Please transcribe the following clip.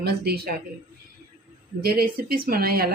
Famous dish आहे, म्हणजे recipes म्हणा याला.